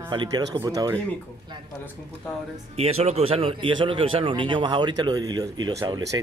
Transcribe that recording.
Para limpiar los computadores. Químico para los computadores. Y eso es lo que usan los niños más ahorita y los adolescentes.